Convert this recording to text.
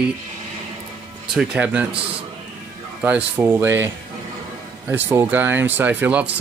Two cabinets, those four there, those four games. So if you love